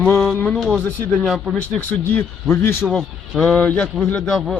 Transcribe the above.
Минулого засідання помічник судді вивішував, як виглядав.